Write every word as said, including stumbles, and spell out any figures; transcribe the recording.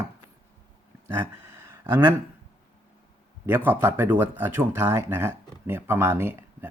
นะ ดังนั้น เดี๋ยวขอบตัดไปดูช่วงท้ายนะฮะเนี่ยประมาณนี้นะ